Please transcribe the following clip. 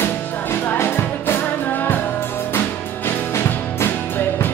Shine bright like a diamond. We're